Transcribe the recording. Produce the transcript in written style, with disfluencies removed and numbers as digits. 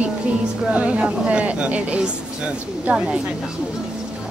Peas growing up it. It is stunning.